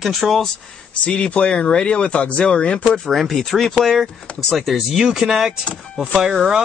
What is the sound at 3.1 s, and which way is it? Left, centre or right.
Speech, centre.